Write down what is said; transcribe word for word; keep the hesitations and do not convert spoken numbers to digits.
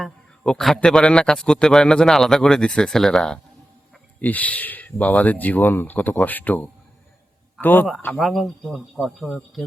ও খাটতে পারেন না, কাজ করতে পারেন না জন্য আলাদা করে দিছে ছেলেরা। ইস, বাবাদের জীবন কত কষ্ট। তো আমার কষ্ট।